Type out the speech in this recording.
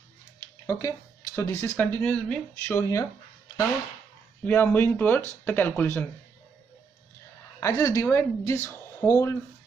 Okay, so this is continuous beam show here. Now we are moving towards the calculation. I just divide this whole